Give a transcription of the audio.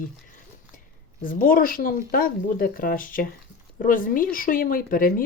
З борошном так буде краще. Розмішуємо і перемішуємо.